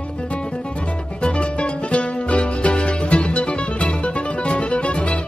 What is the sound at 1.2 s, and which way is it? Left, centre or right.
Music, left.